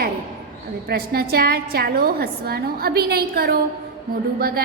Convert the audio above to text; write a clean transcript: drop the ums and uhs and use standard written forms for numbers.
હવે પ્રશ્ન 4, ચાલો હસવાનો અભિનય કરો. મોઢું બગાડ.